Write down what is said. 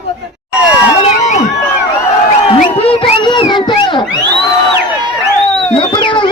అవునా? ఇది కాంగ్రెస్ అంటే ఎప్పుడైనా.